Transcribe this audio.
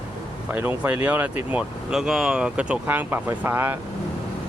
ไฟลงไฟเลี้ยวอะไรติดหมด แล้วก็กระจกข้างปรับไฟฟ้า